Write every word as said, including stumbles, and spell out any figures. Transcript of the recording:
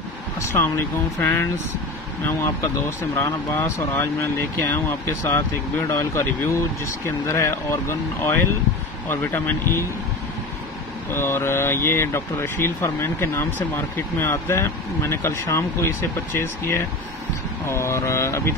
अस्सलाम वालेकुम फ्रेंड्स, मैं हूं आपका दोस्त इमरान अब्बास और आज मैं लेके आया हूं आपके साथ एक बियर्ड ऑयल का रिव्यू, जिसके अंदर है ऑर्गन ऑयल और विटामिन ई और ये डॉक्टर रशील फरमैन के नाम से मार्केट में आता है। मैंने कल शाम को इसे परचेज़ किया है और अभी।